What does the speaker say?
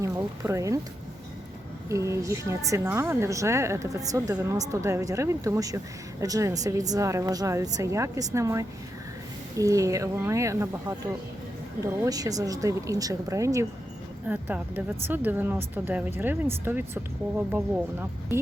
Animal Print. І їхня ціна невже 999 гривень, тому що джинси від Zara вважаються якісними і вони набагато дорожчі завжди від інших брендів. Так, 999 гривень, 100% бавовна. І